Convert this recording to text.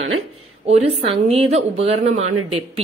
ഒരു സംഗീത ഉപകരണമാണ് ഡെപ്പി.